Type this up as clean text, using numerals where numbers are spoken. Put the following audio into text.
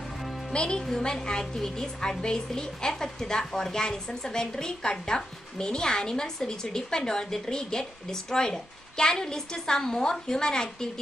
Many human activities adversely affect the organisms. When tree cut down, many animals which depend on the tree get destroyed. Can you list some more human activities?